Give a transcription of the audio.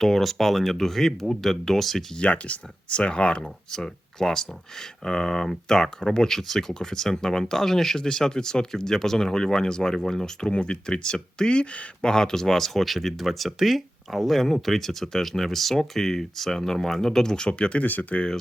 То розпалення дуги буде досить якісне. Це гарно, це класно. Так, робочий цикл, коефіцієнт навантаження 60%, діапазон регулювання зварювального струму від 30, багато з вас хоче від 20, але, ну, 30 це теж невисокий, це нормально. До 250.